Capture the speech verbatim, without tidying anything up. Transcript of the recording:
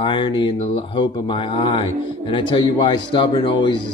Irony and the hope of my eye. And I tell you why stubborn always.